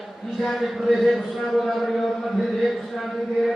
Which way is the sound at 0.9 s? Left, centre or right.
Centre.